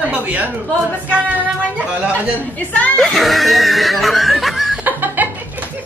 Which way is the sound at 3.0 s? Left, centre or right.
Centre.